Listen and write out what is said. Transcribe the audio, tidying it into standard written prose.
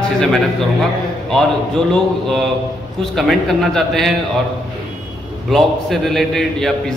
अच्छे से मेहनत करूँगा। और जो लोग कुछ कमेंट करना चाहते हैं और ब्लॉग से रिलेटेड या पिज़्ज़ा।